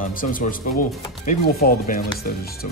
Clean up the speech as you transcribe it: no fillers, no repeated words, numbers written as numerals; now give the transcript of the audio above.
Some source, but maybe we'll follow the ban list though, just to